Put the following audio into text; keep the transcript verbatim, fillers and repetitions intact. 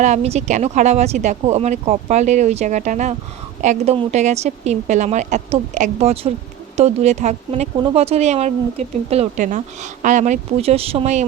আর আমি যে কেন খারাপ আছি দেখো, আমার কপালের ওই জায়গাটা না একদম উঠে গেছে পিম্পল। আমার এত এক বছর তো দূরে থাক, মানে কোনো বছরই আমার মুখে পিম্পল ওঠে না। আর আমার এই পুজোর সময়।